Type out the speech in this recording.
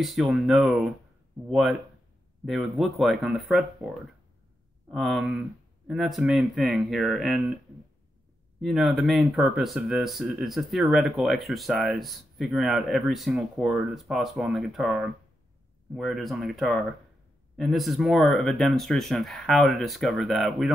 You'll know what they would look like on the fretboard. And that's the main thing here. And, you know, the main purpose of this is a theoretical exercise, figuring out every single chord that's possible on the guitar, where it is on the guitar. And this is more of a demonstration of how to discover that.